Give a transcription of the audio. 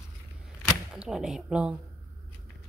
Rất là đẹp luôn.